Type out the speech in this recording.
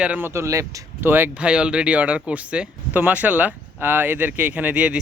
মতন লেফট। তো এক ভাই অলরেডি অর্ডার করছে, তো মাশাল্লাহ এদেরকে এখানে দিয়ে দিচ্ছি।